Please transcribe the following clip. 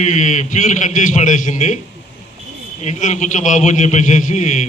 ఫీజులు కట్ చేసి పడేసింది. ఇంటి దగ్గర కూర్చో బాబు అని చెప్పేసి.